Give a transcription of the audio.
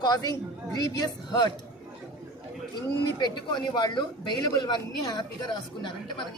Causing grievous hurt. ఇన్ని పెట్టుకొని వాళ్ళు బెయిలబుల్ అన్నీ హ్యాపీగా రాసుకున్నారు. అంటే మనకి.